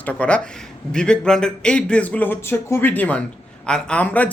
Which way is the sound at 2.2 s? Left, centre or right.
Left.